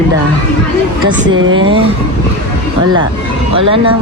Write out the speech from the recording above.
Kasi wala. Wala na.